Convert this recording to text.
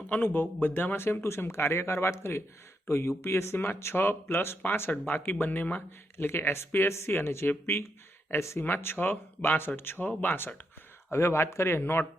અનુભવ બધામાં same to same. કાર્યકાળ વાત કરીએ તો યુપીએસસીમાં 6 પ્લસ 65, બાકી બંનેમાં એટલે કે એસપીએસસી અને જેપીએસસીમાં 6 62, 6 62. હવે વાત કરીએ નોટ.